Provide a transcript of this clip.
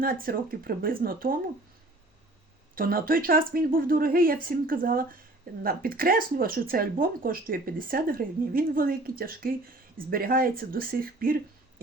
15 років приблизно тому, то на той час він був дорогий, я всім казала, підкреслювала, що цей альбом коштує 50 гривень. Він великий, тяжкий, зберігається до сих пір.